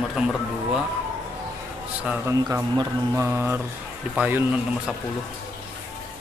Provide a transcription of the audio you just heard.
Nomor 2 sareng kamar nomor di payun nomor 10.